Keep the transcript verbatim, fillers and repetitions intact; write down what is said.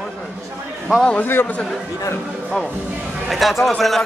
Vamos, vamos, decirle que presente. Vamos. Ahí está, saludos para la